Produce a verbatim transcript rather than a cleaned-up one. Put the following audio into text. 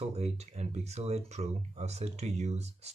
eight and Pixel eight Pro are set to use.